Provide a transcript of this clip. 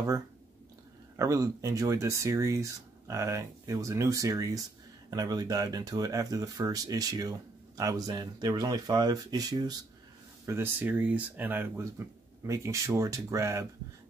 I really enjoyed this series. It was a new series, and I really dived into it. After the first issue I was in, there was only 5 issues for this series, and I was making sure to grab